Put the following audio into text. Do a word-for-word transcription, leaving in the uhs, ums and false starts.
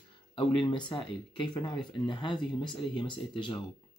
أو للمسائل، كيف نعرف أن هذه المسألة هي مسألة تجاوب؟